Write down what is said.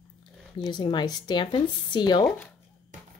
Using my Stampin' Seal.